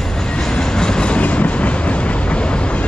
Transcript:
(no speech)